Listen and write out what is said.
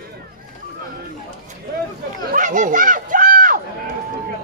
Oh.